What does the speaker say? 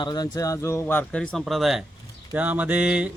महाराजांचा जो वारकरी संप्रदाय आहे त्यामध्ये.